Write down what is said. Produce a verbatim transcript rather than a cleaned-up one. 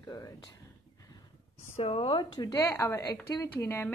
Good. So today our activity name.